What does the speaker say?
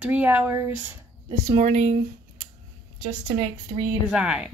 3 hours this morning just to make 3 designs.